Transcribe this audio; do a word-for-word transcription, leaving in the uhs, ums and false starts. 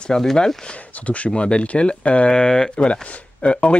Se faire du mal, surtout que je suis moins belle qu'elle. Euh, voilà. Euh, Henri.